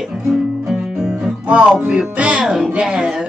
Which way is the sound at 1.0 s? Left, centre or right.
Centre.